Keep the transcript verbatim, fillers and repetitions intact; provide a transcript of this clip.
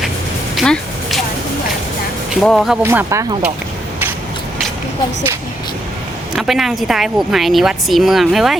มา บ่เขาบ่เมื่อป้าเฮาดอก มีความสุข เอาไปนั่งที่ท้ายหูบหายนี่วัดศรีเมืองให้ไว้.